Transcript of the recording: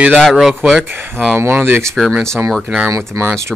Do that real quick. One of the experiments I'm working on with the Monster